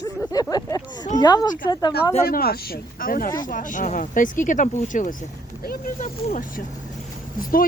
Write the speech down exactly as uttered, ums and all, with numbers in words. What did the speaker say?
Я вам це давала. Де наше? Де А ось наше? ваші. Ага. Та й скільки там вийшло? Та я вже забулася. сто.